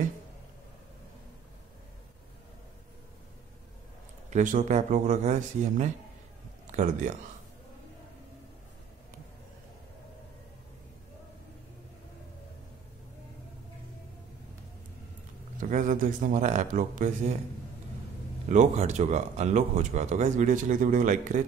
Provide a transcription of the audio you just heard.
Play store पे app lock रखा है, सी हमने कर दिया। तो गाइस अब देखते हैं हमारा ऐप लॉक पे से लॉक हट चुका, अनलॉक हो चुका। तो गाइस वीडियो अच्छी लगी तो वीडियो को लाइक करें।